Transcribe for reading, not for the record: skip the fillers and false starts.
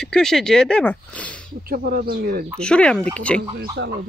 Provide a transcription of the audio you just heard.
Şu köşeciye değil mi? Bu çapaladığım yere dikeceğim. Şuraya mı dikeceksin?